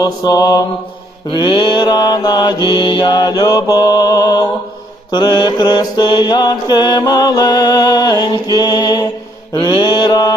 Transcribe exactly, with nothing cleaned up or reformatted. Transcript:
Ісусом, віра, надія, любов, три християнки маленькі, віра.